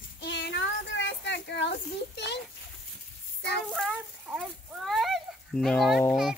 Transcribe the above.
And all the rest are girls, we think. So I want pet one. No.